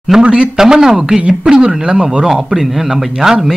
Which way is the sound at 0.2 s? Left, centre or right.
Right.